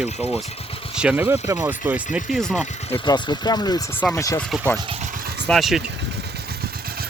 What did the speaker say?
Ось ще не випрямилась, тобто не пізно, якраз випрямлюється, саме час копати. Значить,